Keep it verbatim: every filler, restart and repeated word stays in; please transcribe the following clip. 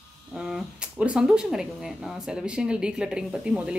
ஒரு சந்தோஷம் கிடைக்குங்க. நான் சில விஷயங்கள் டீக்ளட்டரிங் பற்றி முதலே.